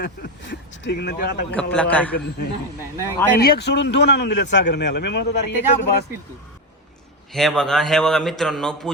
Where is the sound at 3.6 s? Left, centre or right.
Left.